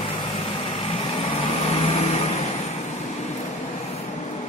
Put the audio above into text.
(no speech)